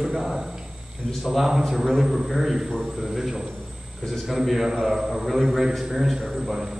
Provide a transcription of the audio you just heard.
For God. And just allow Him to really prepare you for the vigil, because it's going to be a really great experience for everybody.